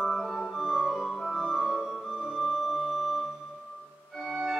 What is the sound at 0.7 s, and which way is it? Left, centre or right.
Music, centre.